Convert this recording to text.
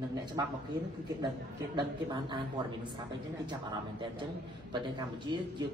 និងអ្នកច្បាប់របស់គេហ្នឹងគឺគេដឹងគេបានអានព័ត៌មានស្រាប់អីចឹងគេចាប់អារម្មណ៍មែនតើអញ្ចឹងប្រទេសកម្ពុជាយើង។